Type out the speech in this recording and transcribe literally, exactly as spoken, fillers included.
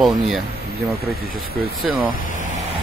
Вполне демократическую цену.